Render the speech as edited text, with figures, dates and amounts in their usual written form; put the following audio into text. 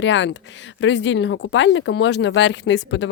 Варіант роздільного купальника можна верх-низ подавати.